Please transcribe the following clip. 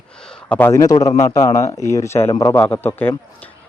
അപ്പോൾ അതിനെ തുടർന്നിട്ടാണ് ഈ ഒരു ചേലമ്പ്ര ഭാഗത്തൊക്കെ.